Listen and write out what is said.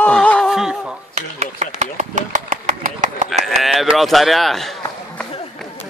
Fy faen. 238. Bra, Terje.